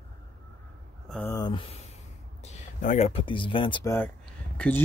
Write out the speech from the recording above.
Now I gotta put these vents back. Could you